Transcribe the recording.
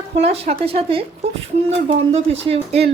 খোলার সাথে সাথে খুব সুন্দর গন্ধ ভেসে এলো।